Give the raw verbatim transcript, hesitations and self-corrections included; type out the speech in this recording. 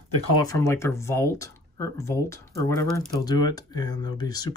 They call it from like their vault or vault or whatever. They'll do it and they'll be super.